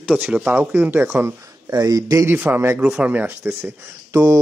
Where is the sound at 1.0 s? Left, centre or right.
Right.